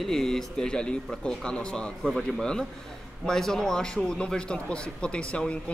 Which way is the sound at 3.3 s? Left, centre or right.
Centre.